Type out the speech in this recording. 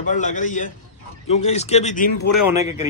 गड़बड़ लग रही है क्योंकि इसके भी दिन पूरे होने के करीब।